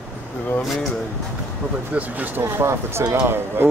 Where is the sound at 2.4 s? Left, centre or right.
Right.